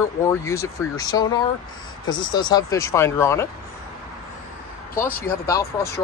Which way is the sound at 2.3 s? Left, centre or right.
Centre.